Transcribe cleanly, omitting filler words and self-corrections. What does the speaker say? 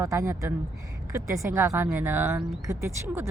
다녔던 그때 생각하면은 그때 친구들.